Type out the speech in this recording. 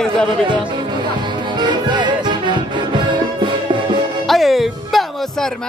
Está, papito. ¡Ay, vamos, arma!